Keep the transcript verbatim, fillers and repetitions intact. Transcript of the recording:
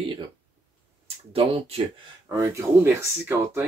Donc, un gros merci, Quentin.